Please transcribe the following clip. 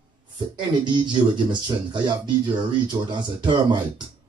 For any DJ will give me strength. Because you have DJ reach out and say, Termite.